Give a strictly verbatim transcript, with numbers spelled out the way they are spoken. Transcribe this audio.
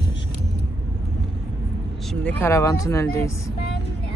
Şimdi karavan tüneldeyiz.